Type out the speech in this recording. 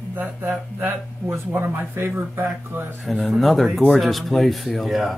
That was one of my favorite back glasses. And another gorgeous playfield. Yeah.